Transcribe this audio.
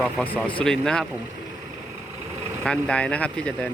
บขสสุรินทร์นะครับผม ท่านใดนะครับที่จะเดิน